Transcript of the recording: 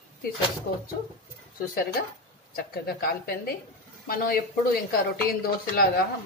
తీసేసుకోవచ్చు. చూసారుగా చక్కగా కాలిపోయింది. మనం ఎప్పుడు ఇంకా రొటీన్ దోశలాగా.